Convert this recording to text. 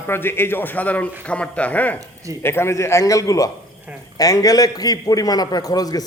আপনার যে এই যে অসাধারণ খামারটা, হ্যাঁ, এখানে যে অ্যাঙ্গেলগুলো, অ্যাঙ্গেলে কি পরিমাণ আপনার খরচ গেছে?